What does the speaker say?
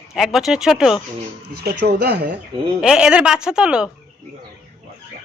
এক বছরের ছোট। इसका 14 है। এদের বাচ্চা তোলো।